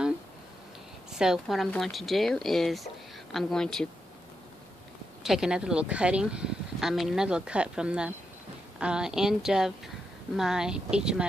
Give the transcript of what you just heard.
So what I'm going to do is I'm going to take another little cutting, I mean another little cut from the end of each of my